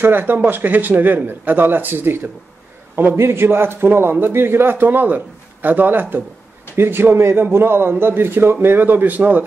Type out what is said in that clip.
Çörəkdən başqa heç nə vermir. Ədalətsizlikdir bu. Amma 1 kilo ət bunu alanda 1 kilo ət də onu alır. Ədalətdir bu. 1 kilo meyvə bunu alanda 1 kilo meyvə də o birisini alır.